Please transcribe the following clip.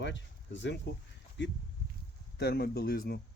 Взимку під термобілизну.